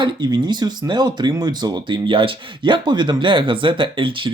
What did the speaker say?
І Вінісіус не отримують золотий м'яч. Як повідомляє газета «Ель.